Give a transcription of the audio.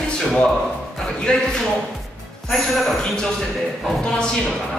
印象はなんか意外とその最初だから緊張してて、あ、おとなしいのかな。